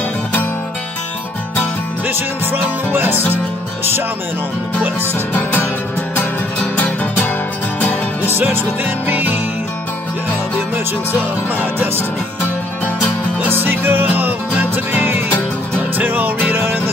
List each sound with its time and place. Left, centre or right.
2.0 s music: right
6.6 s music: left
8.4 s music: right
11.1 s music: right
13.5 s music: right
16.6 s music: right